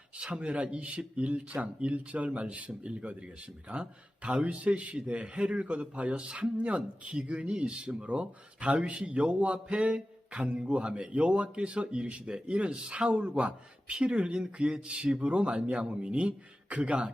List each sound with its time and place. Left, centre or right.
0.2 s a man's voice: right